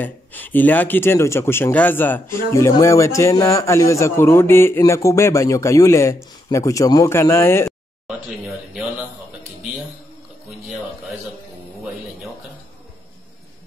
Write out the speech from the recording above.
Ila kitendo cha kushangaza, yule mwewe tena aliweza kurudi na kubeba nyoka yule na kuchomoka naye. Watu wenye waliniona wakakimbia, wakakuja wakaweza kuua ile nyoka.